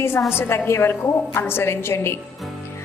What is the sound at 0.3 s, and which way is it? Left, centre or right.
A woman's voice, left.